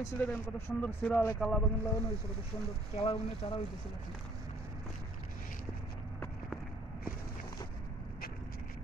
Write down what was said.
দেখেন কত সুন্দর সিরালে কালা বাগান লাগানো হয়েছে, কত সুন্দর কালা বাগানের চারা হইতেছে দেখেন।